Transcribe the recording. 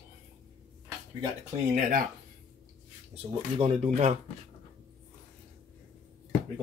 We got to clean that out. And so what we're gonna do now, we're